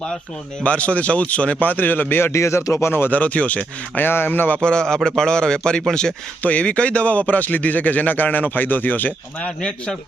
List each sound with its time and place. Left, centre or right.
0.6 s speech: left
2.3 s speech: left
3.1 s speech: left
4.0 s a man's voice: left
4.6 s a man's voice: centre
6.4 s a man's voice: left
9.4 s speech: centre